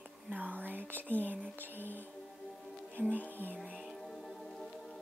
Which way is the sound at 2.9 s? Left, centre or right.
Right.